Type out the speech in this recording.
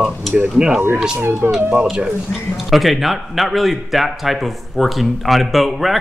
And be like, no, we were just under the boat with a bottle jack. Okay, not really that type of working on a boat. We're